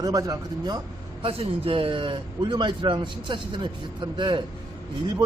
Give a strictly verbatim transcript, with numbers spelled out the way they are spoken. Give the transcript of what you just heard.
저렴하진 않거든요. 사실 이제 올뉴마이티랑 신차 시세는 비슷한데 일본.